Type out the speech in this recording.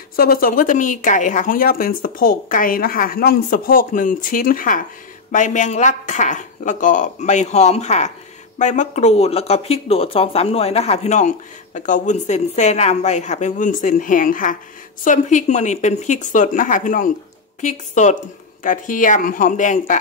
ส่วนผสมก็จะมีไก่ค่ะ ของยาวเป็นสะโพกไก่นะคะ น่องสะโพก 1 ชิ้นค่ะ ใบแมงลักค่ะ แล้วก็ใบหอมค่ะ ใบมะกรูด แล้วก็พริกโดด 2-3 หน่วยนะคะ พี่น้อง แล้วก็วุ้นเส้นแช่น้ำไว้ค่ะ เป็นวุ้นเส้นแห้งค่ะ ส่วนพริกมื้อนี้เป็นพริกสดนะคะ พี่น้อง พริกสด กระเทียม หอมแดง